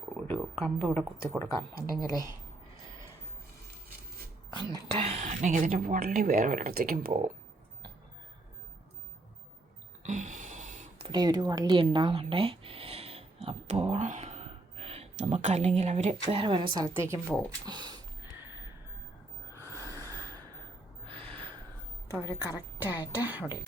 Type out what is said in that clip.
ഒരു കമ്പ് ഇവിടെ കുത്തി കൊടുക്കാം, അല്ലെങ്കിലേ എന്നിട്ട് അല്ലെങ്കിൽ ഇതിന്റെ വള്ളി വേറെ ഒരിടത്തേക്കും പോകും. ഇവിടെ ഒരു വള്ളി ഉണ്ടാകുന്നുണ്ടേ. അപ്പോൾ നമുക്കല്ലെങ്കിൽ അവർ വേറെ വേറെ സ്ഥലത്തേക്കും പോകും. അപ്പോൾ അവർ കറക്റ്റായിട്ട് അവിടെ.